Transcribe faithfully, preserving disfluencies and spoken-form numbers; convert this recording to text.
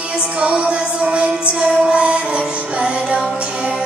As cold as the winter weather, but I don't care.